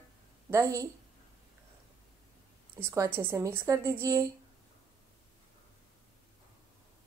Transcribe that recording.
दही। इसको अच्छे से मिक्स कर दीजिए।